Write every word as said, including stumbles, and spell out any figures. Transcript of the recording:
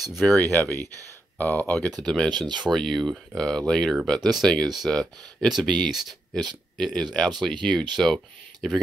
It's very heavy. Uh, I'll get the dimensions for you uh, later, but this thing is, uh, it's a beast. It's, it is absolutely huge. So if you're